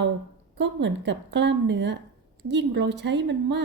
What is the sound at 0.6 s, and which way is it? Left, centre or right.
Speech, right.